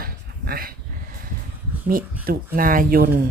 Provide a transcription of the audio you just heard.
มา มิถุนายน